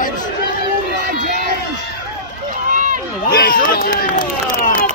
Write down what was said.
Yes, James.